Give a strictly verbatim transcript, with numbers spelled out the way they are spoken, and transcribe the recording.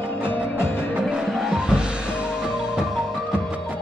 (no speech)